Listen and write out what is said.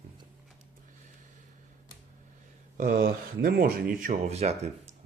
Не може нічого взяти.